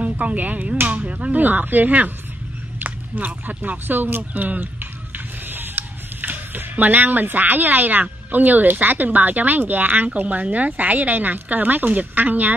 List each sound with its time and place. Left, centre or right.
0.0 s speech: right